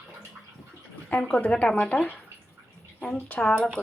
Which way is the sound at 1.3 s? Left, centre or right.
Left.